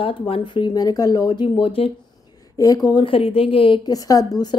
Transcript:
साथ 1 फ्री। मैंने कहा लो जी मोजे, एक ओवन ख़रीदेंगे एक के साथ दूसरा।